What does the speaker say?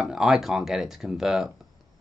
I can't get it to convert.